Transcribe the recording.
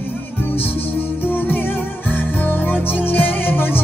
愈想愈惊，无情的梦。